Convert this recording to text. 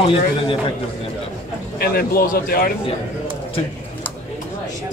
Oh yeah, because the effect does damage. And then blows up the item? Yeah. 2.